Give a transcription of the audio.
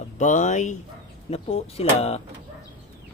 Bye na po sila.